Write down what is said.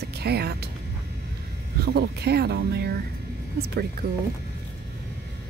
A cat. A little cat on there. That's pretty cool.